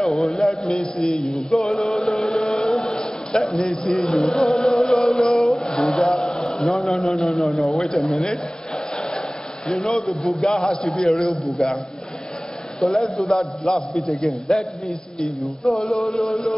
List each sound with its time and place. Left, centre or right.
0.0 s a man's voice: centre
0.7 s a man's voice: left
1.5 s music: centre
2.0 s chant: centre
5.6 s a sound: centre
6.7 s a man's voice: centre
7.2 s a man's voice: centre
7.5 s speech: centre
9.8 s a man's voice: centre
12.8 s a man's voice: centre